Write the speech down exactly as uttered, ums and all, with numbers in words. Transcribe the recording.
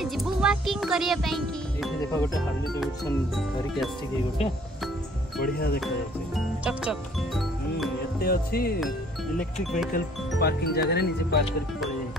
ଯିବୁ ୱାକିଂ କରିବା ପାଇଁ କି। ଏଇଠି ଦେଖ, ଗୋଟେ ହାର୍ଲି ଡେଭିଡସନ୍ ଧରିକି ଆସିଛି କିଏ ଗୋଟେ, ବଢିଆ ଦେଖାଯାଉଛି। ଚକ୍ ଚକ୍। ହୁଁ, ଏତେ ଅଛି, electric vehicle parking ଜାଗାରେ ନିଜେ ପାର୍କ କରିକି ପଳେଇ ଯାଇଛି।